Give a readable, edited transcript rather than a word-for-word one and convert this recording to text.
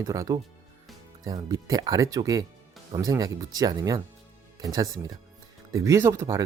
아니더라도 그냥 밑에 아래쪽에 염색약이 묻지 않으면 괜찮습니다. 근데 위에서부터 바르.